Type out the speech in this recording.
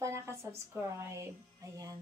Pa nakasubscribe. Ayan.